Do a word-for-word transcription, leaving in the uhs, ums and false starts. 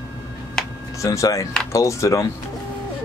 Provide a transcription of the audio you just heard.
Since I posted them.